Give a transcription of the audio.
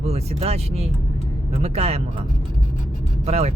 Вулиці Дачній. Вмикаємо правий.